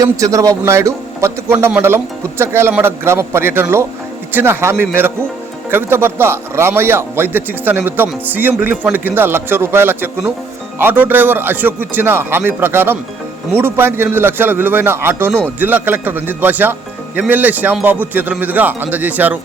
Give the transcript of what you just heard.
CM Chandrababu Naidu Pattikonda మండలం పుచ్చకాయలమడ గ్రామ పర్యటనలో ఇచ్చిన హామీ మేరకు కవిత భర్త రామయ్య వైద్య చికిత్స నిమిత్తం CM relief fund కింద ₹1,00,000 చెక్కును, ఆటో డ్రైవర్ అశోక్ ఇచ్చిన హామీ ప్రకారం 3.8 లక్షల విలువైన ఆటోను జిల్లా కలెక్టర్ రంజిత్ బాషా, ఎమ్మెల్యే శ్యాంబాబు చేతుల మీదుగా అందజేశారు.